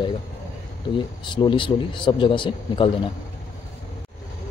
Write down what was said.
जाएगा। तो ये स्लोली स्लोली सब जगह से निकाल देना है।